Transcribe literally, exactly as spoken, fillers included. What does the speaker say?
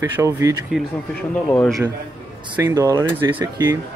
Fechar o vídeo que eles estão fechando a loja. cem dólares esse aqui.